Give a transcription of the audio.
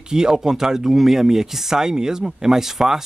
Aqui, ao contrário do 166, que sai mesmo, é mais fácil.